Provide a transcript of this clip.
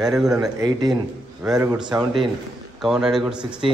Very good అన్న. 18, very good. 17, come on, ready, good. 16.